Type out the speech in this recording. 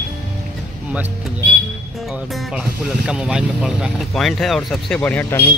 मस्त है। और पढ़ाकू लड़का मोबाइल में पढ़ रहा है। पॉइंट है और सबसे बढ़िया टर्निंग।